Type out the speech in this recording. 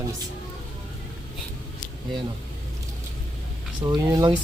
Langis. Ayan o. So yun yung langis.